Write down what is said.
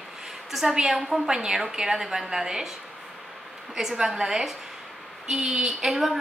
Entonces había un compañero que era de Bangladesh, es de Bangladesh, y él lo hablaba.